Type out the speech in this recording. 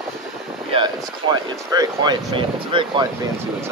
Yeah, it's quiet. It's a very quiet fan. It's a very quiet fan too. It's